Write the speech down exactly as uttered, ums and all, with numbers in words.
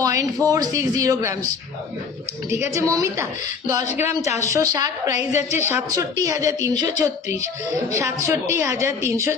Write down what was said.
Point four six zero grams, ঠিক আছে মমিতা? দশ গ্রাম চারশো ষাট, প্রাইস যাচ্ছে সাতষট্টি হাজার তিনশো ছত্রিশ, সাতষট্টি হাজার তিনশো।